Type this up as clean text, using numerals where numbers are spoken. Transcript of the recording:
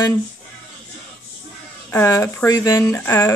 Proven.